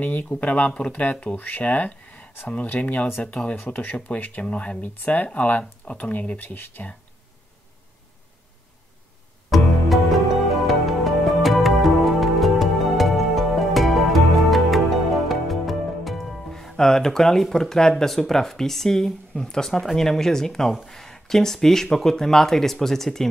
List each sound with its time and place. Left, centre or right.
0.0 s speech: left
4.5 s speech: left
4.8 s speech: left
9.5 s music: centre
15.2 s speech: centre